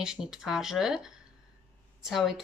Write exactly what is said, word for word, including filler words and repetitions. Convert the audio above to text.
Mięśni twarzy, całej.